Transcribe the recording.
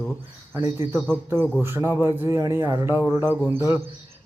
आणि तिथं फक्त घोषणाबाजी आणि आरडाओरडा गोंधळ.